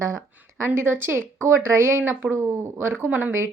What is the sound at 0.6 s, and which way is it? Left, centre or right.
Speech, right.